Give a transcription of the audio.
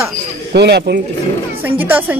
कोण आहे आपण? संगीता.